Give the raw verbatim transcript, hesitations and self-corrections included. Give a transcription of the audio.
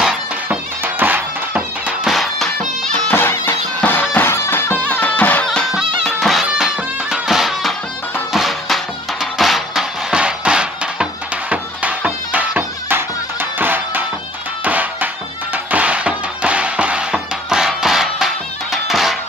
(no speech)